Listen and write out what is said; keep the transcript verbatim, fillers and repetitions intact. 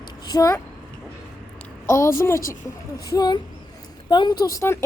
Şu an ağzım açık. Şu an ben bu tosttan.